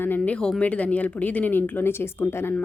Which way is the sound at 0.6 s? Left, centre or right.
Left.